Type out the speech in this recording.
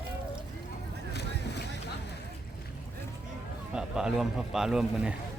ผ้าป่ารวม ผ้าป่ารวมกันเนี่ย